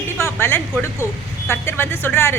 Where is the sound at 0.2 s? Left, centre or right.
Left.